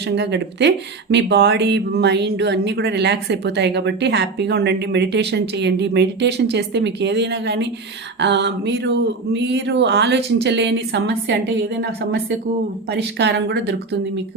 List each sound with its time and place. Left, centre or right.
0.2 s speech: right